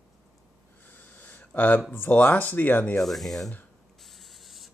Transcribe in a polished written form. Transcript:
Velocity, on the other hand,